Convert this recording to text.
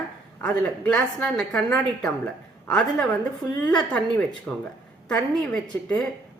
அதில் கிளாஸ்னால் என்ன, கண்ணாடி டம்ளர், அதில் வந்து ஃபுல்லாக தண்ணி வச்சுக்கோங்க. தண்ணி வச்சுட்டு